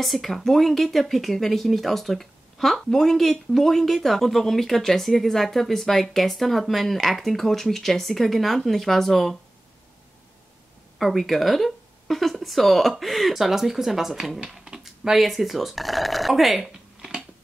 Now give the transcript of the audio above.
Jessica, wohin geht der Pickel, wenn ich ihn nicht ausdrücke? Ha? Wohin geht er? Und warum ich gerade Jessica gesagt habe, ist, weil gestern hat mein Acting Coach mich Jessica genannt und ich war so: "Are we good?" So, lass mich kurz ein Wasser trinken. Weil jetzt geht's los. Okay.